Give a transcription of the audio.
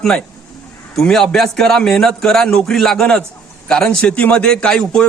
नाही. तुम्ही अभ्यास करा, मेहनत करा, नोकरी लागणच, कारण शेतीमध्ये काही उपयोग.